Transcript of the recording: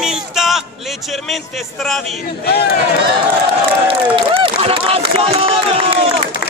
Umiltà leggermente stravinte. Alla faccia loro!